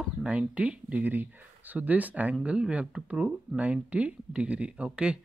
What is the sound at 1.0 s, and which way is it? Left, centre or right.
Speech, right.